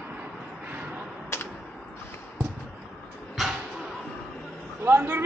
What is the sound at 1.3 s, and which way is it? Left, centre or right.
Typewriter, left.